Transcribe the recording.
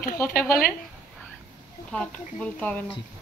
কোথায় বলে? থাক, বলতে হবে না।